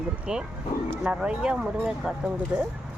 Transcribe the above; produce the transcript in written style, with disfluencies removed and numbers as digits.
வந்திருக்கேன். நிறையா முருங்கைக்காய் தொங்குது.